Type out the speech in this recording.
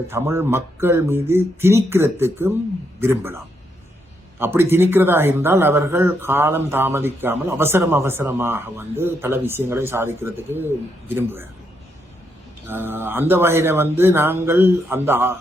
தமிழ் மக்கள் மீது திணிக்கிறதுக்கும் விரும்பலாம். அப்படி திணிக்கிறதாக இருந்தால் அவர்கள் காலம் தாமதிக்காமல் அவசரம் அவசரமாக வந்து பல விஷயங்களை சாதிக்கிறதுக்கு விரும்புவார்கள். அந்த வகையில வந்து நாங்கள் அந்த